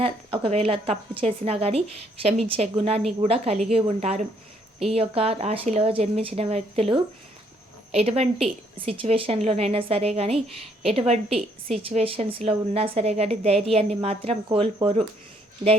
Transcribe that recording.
ఒకవేళ తప్పు చేసినా కానీ క్షమించే గుణాన్ని కూడా కలిగి ఉంటారు. ఈ యొక్క రాశిలో జన్మించిన వ్యక్తులు ఎటువంటి సిచ్యువేషన్లోనైనా సరే కానీ, ఎటువంటి సిచ్యువేషన్స్లో ఉన్నా సరే కానీ ధైర్యాన్ని మాత్రం కోల్పోరు.